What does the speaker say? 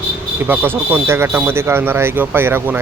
की बकासूर कोणत्या गटामध्ये काढणार आहे किंवा पायरा कोण आहे.